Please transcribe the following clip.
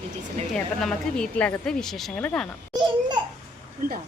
Okay, അപ്പം നമുക്ക് വീട്ടിലകത്തെ വിശേഷങ്ങൾ കാണാം. ഉണ്ടോ?